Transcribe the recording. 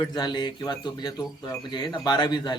झाले किंवा तो म्हणजे ना 12वी झाले.